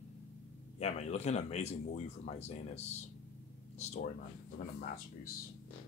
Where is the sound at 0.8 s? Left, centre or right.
Left.